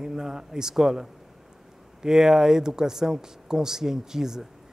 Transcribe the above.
Na escola. É a educação que conscientiza.